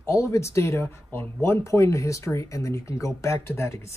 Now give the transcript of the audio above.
All of its data on one point in history, and then you can go back to that exact